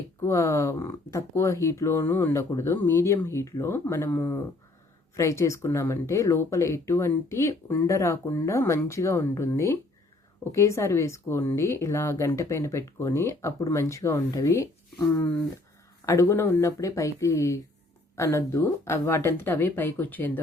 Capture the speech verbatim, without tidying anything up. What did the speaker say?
ఎక్కువ తక్కువ హీట్లోనూ ఉండకూడదు. మీడియం హీట్లో మనము ఫ్రై చేసుకున్నామంటే లోపల ఎటువంటి ఉండ రాకుండా మంచిగా ఉంటుంది. ఒకేసారి వేసుకోండి ఇలా గంట పైన పెట్టుకొని, అప్పుడు మంచిగా ఉంటవి. అడుగున ఉన్నప్పుడే పైకి అనొద్దు, వాటంతట అవే పైకి వచ్చేంత.